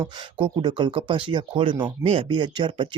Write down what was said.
કોકુડકલ કપાસિયા ખોળનો મે 2025.